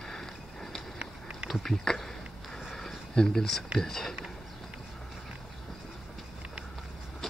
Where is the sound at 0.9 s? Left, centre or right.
Right.